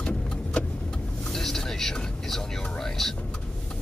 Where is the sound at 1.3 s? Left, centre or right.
Centre.